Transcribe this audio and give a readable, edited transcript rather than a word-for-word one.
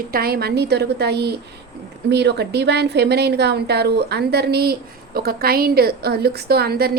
Time అన్నీ దొరుకుతాయి. మీరు ఒక డివైన్ ఫెమినైన్గా ఉంటారు. అందరినీ ఒక కైండ్ లుక్స్తో అందరినీ.